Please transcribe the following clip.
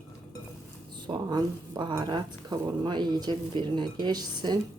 Soğan, baharat, kavurma iyice birbirine geçsin.